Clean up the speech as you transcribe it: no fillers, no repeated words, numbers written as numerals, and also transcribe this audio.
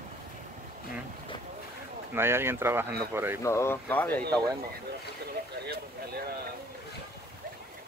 No hay alguien trabajando por ahí. No, no, ahí está bueno.